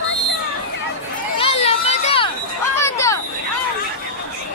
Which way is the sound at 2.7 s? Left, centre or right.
Centre.